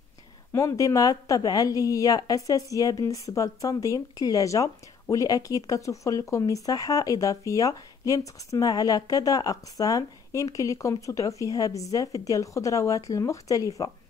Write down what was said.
منظمات طبعا اللي هي أساسية بالنسبة لتنظيم الثلاجة، واللي أكيد كتوفر لكم مساحة إضافية اللي متقسمه على كذا أقسام، يمكن لكم توضعوا فيها بزاف ديال الخضروات المختلفة.